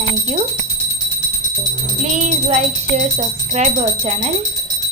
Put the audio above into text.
Thank you. Please like, share, subscribe our channel.